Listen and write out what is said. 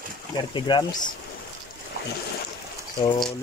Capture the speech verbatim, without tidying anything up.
thirty grams. So,